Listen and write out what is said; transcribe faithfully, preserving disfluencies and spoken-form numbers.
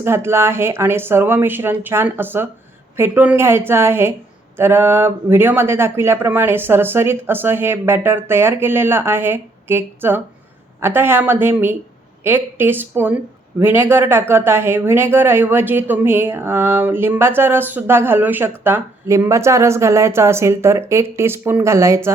घातला आहे आणि सर्व मिश्रण छान असं फेटून घ्यायचं आहे. तर व्हिडिओमध्ये दाखविल्याप्रमाणे सरसरीत असं हे बॅटर तयार केलेलं आहे केकचं. आता ह्यामध्ये मी एक टीस्पून व्हिनेगर टाकत आहे. व्हिनेगरऐवजी तुम्ही लिंबाचा रससुद्धा घालू शकता. लिंबाचा रस घालायचा असेल तर एक टीस्पून घालायचा.